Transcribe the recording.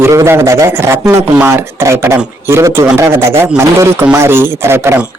20வதாக ரத்னகுமார் திரைப்படம். 21வதாக மந்திரி குமாரி திரைப்படம்.